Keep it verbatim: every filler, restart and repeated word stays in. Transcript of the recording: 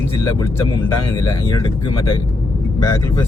ഇല്ല, വിളിച്ച മുണ്ടാകുന്നില്ല. ഇങ്ങനെ എടുക്ക് മറ്റേ ബാക്കിൽ.